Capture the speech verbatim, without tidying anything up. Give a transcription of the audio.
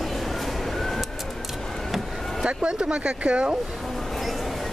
Tá quanto o macacão?